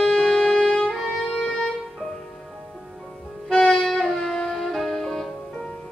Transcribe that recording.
(no speech)